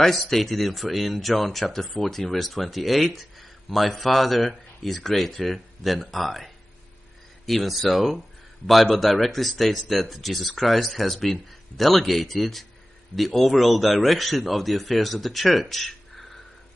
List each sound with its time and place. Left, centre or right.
0.0 s speech: centre